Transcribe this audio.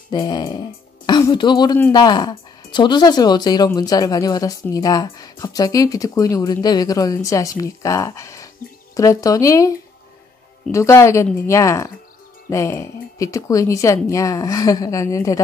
네, 아무도 모른다. 저도 사실 어제 이런 문자를 많이 받았습니다. 갑자기 비트코인이 오른데 왜 그러는지 아십니까? 그랬더니 누가 알겠느냐? 네, 비트코인이지 않냐? 라는 대답.